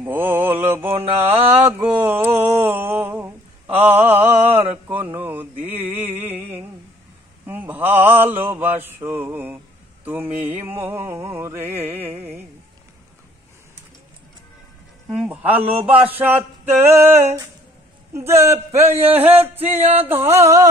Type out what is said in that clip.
বলবো না গো আর কোনো দিন ভালোবাসো তুমি মোরে। ভালোবাসাতে যে পেয়েছি আঘাত।